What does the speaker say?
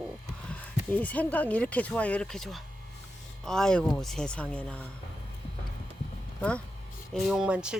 이 생강 이렇게 좋아요, 이렇게 좋아. 아이고 세상에나. 어? 이 6만 7.